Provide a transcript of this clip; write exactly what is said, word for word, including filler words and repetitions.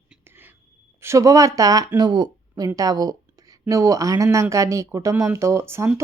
శుభవార్త నువ్వు వింటావు. నువ్వు ఆనందంగా నీ కుటుంబంతో సంతో.